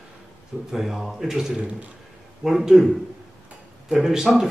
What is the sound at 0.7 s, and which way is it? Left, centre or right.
Speech, centre.